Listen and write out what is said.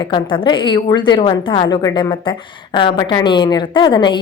ಅಂತಂದರೆ ಈ ಉಳಿದಿರುವಂಥ ಆಲೂಗಡ್ಡೆ ಮತ್ತು ಬಟಾಣಿ ಏನಿರುತ್ತೆ ಅದನ್ನು.